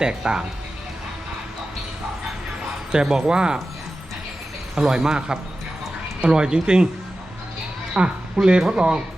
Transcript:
ตกต่าง แต่บอกว่า อร่อยมากครับ อร่อยจริงๆ อ่ะ คุณเลทดลอง